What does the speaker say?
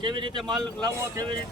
કેવી રીતે માલ લાવવો, કેવી રીતે.